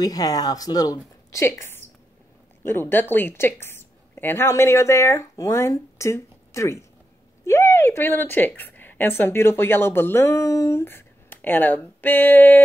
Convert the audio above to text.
We have some little chicks, little duckly chicks. And how many are there? 1, 2, 3. Yay, 3 little chicks. And some beautiful yellow balloons and a big